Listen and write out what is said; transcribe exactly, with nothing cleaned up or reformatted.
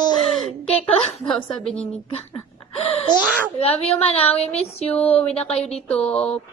Cake lang daw, sabi ni Nika. Love you, Manang. We miss you. Uwi na kayo dito.